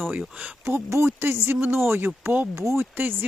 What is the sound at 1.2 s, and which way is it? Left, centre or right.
Speech, right.